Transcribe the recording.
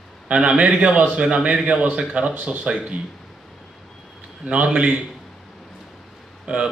And when America was a corrupt society, normally